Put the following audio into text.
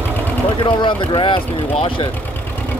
Park it over on the grass when you wash it.